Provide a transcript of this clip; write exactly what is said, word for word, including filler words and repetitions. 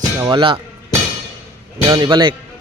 Nawala. Ngayon, ibalik.